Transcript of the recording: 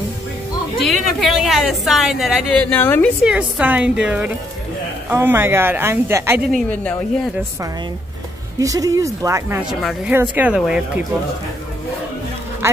Jaden apparently had a sign that I didn't know. Let me see your sign, dude. Oh my god, I'm dead. I didn't even know he had a sign. You should have used black magic marker. Here, let's get out of the way of people. I